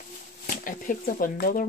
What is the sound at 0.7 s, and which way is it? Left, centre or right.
Speech, left.